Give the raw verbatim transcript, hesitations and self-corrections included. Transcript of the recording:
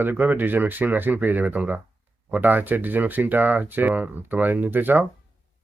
যোগাযোগ করবে, DJ mixing machine পেয়ে যাবে তোমরা। ওটা হচ্ছে ডিজে মিক্সিংটা হচ্ছে, তোমরা যদি নিতে চাও।